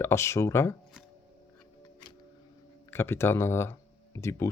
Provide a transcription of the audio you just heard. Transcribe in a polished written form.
Ashura, kapitana Dibusa.